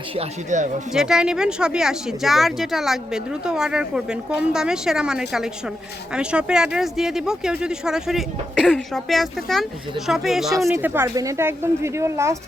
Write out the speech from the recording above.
80 টাকা করে সব। যেটাই নেবেন সবই 80। যার যেটা লাগবে দ্রুত অর্ডার করবেন, কম দামে সেরা মানের কালেকশন। আমি শপের অ্যাড্রেস দিয়ে দিব, কেউ যদি সরাসরি শপে আসতে চান শপে এসেও নিতে পারবেন। এটা একদম ভিডিওর লাস্ট।